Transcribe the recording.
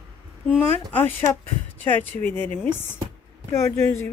Bunlar ahşap çerçevelerimiz. Gördüğünüz gibi.